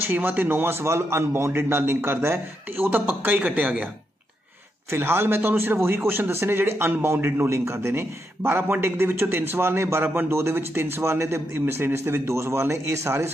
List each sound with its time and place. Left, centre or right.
0.0 s a man's voice: right
4.9 s a man's voice: right